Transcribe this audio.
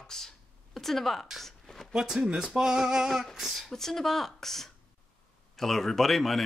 What's in the box? What's in this box? What's in the box? Hello everybody, my name